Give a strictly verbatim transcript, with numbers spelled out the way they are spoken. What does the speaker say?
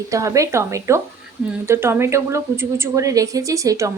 দিতে হবে টমেটো। তো টমেটোগুলো কুচু কুচু করে রেখেছি, সেই টমেটো।